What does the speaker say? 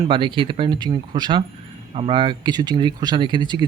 বা রেখে দিতে পারেন চিংড়ির খোসা। আমরা কিছু চিংড়ির খোসা রেখে দিচ্ছি।